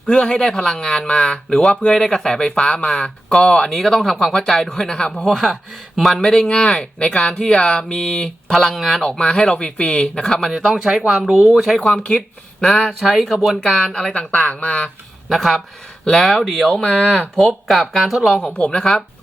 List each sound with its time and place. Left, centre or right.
0.1 s speech: centre
5.3 s speech: centre
7.3 s speech: centre
8.5 s speech: centre
9.0 s speech: centre
10.6 s speech: centre
14.1 s speech: left
15.3 s speech: centre
18.3 s speech: centre